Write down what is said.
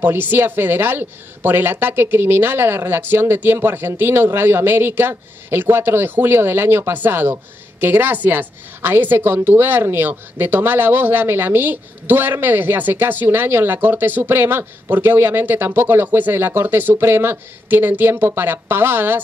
Policía Federal por el ataque criminal a la redacción de Tiempo Argentino y Radio América el 4 de julio del año pasado, que gracias a ese contubernio de tomá la voz, dámela a mí, duerme desde hace casi un año en la Corte Suprema, porque obviamente tampoco los jueces de la Corte Suprema tienen tiempo para pavadas.